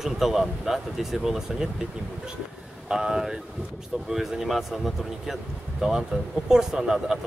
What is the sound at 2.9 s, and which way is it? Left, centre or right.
Speech, centre.